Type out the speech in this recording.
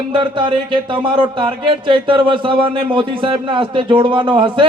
15 તારીખે તમારો ટાર્ગેટ ચૈતર વસાવાને મોદી સાહેબના હસ્તે જોડવાનો હશે.